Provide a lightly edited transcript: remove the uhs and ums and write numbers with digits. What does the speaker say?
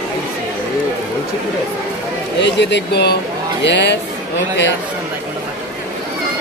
এই যে দেখবো, ইয়েস, ওকে।